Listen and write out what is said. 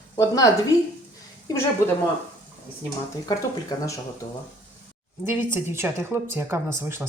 Одна-дві, і вже будемо знімати. І картопелька наша готова. Дивіться, дівчата і хлопці, яка в нас вийшла.